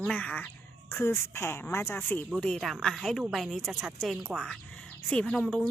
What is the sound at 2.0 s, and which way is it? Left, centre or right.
Speech, left.